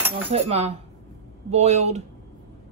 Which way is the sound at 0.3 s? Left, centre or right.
Centre.